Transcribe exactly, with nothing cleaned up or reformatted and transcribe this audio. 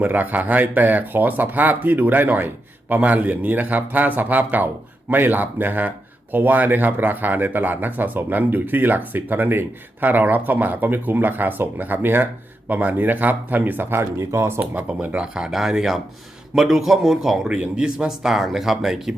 มินราคาให้แต่ขอสภาพที่ดูได้หน่อย ประมาณเหรียญนี้นะครับ ถ้าสภาพเก่าไม่รับนะฮะเพราะว่านะครับราคาในตลาดนักสะสมนั้นอยู่ที่หลักสิบเท่านั้นเอง ถ้าเรารับเข้ามาก็ไม่คุ้มราคาส่งนะครับนี่ฮะประมาณนี้นะครับ ถ้ามีสภาพอย่างนี้ก็ส่งมาประเมินราคาได้นะครับ มาดูข้อมูลของเหรียญยี่สิบห้าสตางค์นะครับในคลิป